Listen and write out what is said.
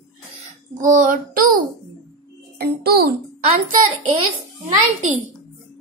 Go 2 and 2. Answer is 90.